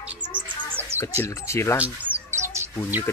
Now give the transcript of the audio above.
Kecil-kecilan, bunyi.